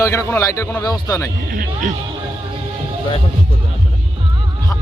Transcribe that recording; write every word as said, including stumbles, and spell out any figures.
ওইখানে কোনো লাইটের কোনো ব্যবস্থা নাই। তো এখন কি করবেন আপনারা?